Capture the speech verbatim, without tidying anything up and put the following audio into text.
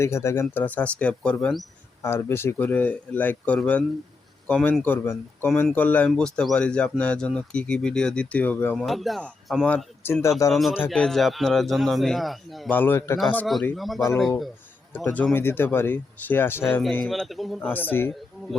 দেখে থাকেন তারা সাবস্ক্রাইব করবেন আর বেশি করে লাইক করবেন, কমেন্ট করবেন। কমেন্ট করলে আমি বুঝতে পারি যে আপনার জন্য কি কি ভিডিও দিতে হবে। আমার আমার চিন্তা ধারণা থাকে যে আপনার জন্য আমি ভালো একটা কাজ করি, ভালো একটা জমি দিতে পারি, সে আশায় আমি আছি।